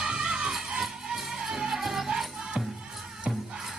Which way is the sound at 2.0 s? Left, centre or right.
Right.